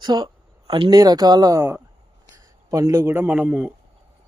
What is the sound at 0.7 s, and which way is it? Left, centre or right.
Speech, right.